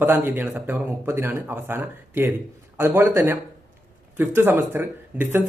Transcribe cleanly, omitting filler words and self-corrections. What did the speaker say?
30-ാം തീയതിയാണ്. സെപ്റ്റംബർ 30-നാണ് അവസാന തീയതി. അതുപോലെ തന്നെ fifth semester distance.